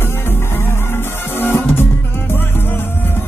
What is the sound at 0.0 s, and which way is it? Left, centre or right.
Music, left.